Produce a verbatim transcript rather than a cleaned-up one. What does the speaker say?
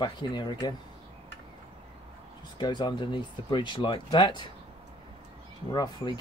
Back in here again. Just goes underneath the bridge like that. Roughly.